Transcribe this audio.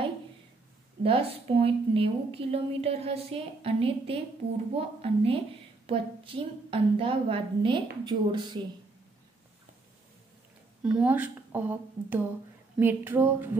10.90 kilometre હશે અને તે પૂર્વ અને પશ્ચિમ અમદાવાદને જોડશે. Most of the metro.